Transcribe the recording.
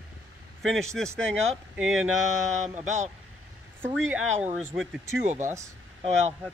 Finish this thing up in about 3 hours with the two of us. Oh, well,